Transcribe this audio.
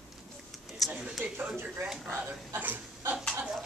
That's what they told your grandfather.